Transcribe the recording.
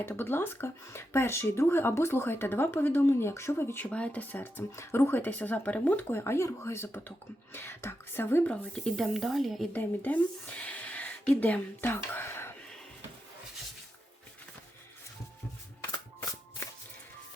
Будь ласка, перший, другий, або слухайте два повідомлення, якщо ви відчуваєте серцем. Рухайтеся за перемоткою, а я рухаюсь за потоком. Так, все вибрали, ідемо далі, ідемо, ідемо. Ідемо. Так.